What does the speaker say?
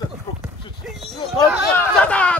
짜다.